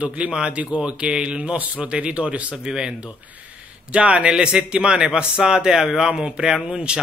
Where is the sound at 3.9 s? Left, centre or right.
Right.